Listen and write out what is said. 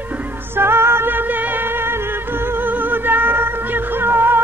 ساده دل بودم که.